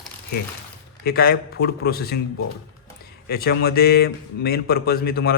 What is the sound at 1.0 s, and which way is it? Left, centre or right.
A man's voice, left.